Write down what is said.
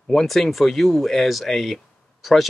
One thing for you as a project